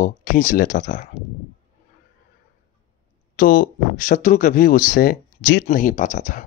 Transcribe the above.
खींच लेता था, तो शत्रु कभी उससे जीत नहीं पाता था।